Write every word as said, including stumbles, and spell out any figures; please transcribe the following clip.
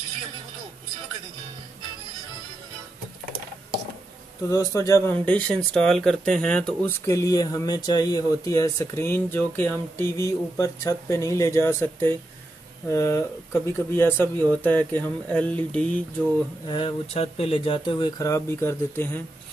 तो दोस्तों, जब हम डिश इंस्टॉल करते हैं तो उसके लिए हमें चाहिए होती है स्क्रीन, जो कि हम टीवी ऊपर छत पे नहीं ले जा सकते। कभी कभी ऐसा भी होता है कि हम L E D जो है वो छत पे ले जाते हुए ख़राब भी कर देते हैं।